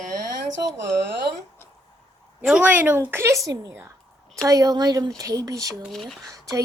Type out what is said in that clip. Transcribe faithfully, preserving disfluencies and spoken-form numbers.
소금. 영어 이름은 크리스입니다. 저희 영어 이름은 데이빗이고요. 저희.